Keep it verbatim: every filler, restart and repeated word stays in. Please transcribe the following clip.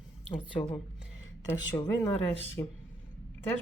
Оцього. Те, що ви нарешті.